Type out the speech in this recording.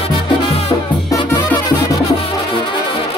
(no speech)